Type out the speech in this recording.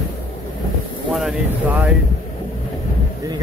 One on each side. Then you